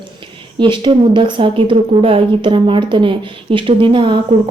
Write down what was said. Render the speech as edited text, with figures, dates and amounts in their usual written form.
ಎಷ್ಟೇ ಮುದ್ದಾಗಿ ಸಾಕಿದ್ರೂ ಕೂಡ ಈ ಥರ ಮಾಡ್ತಾನೆ. ಇಷ್ಟು ದಿನ.